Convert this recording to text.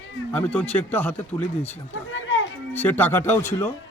আমি তখন চেকটা হাতে তুলে দিয়েছিলাম তার, সে টাকাটাও ছিল।